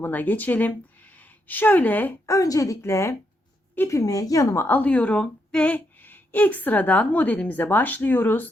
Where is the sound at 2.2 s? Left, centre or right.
Left.